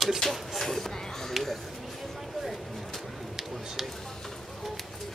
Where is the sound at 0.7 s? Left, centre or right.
Centre.